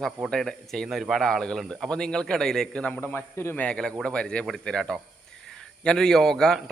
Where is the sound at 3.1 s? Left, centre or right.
Left.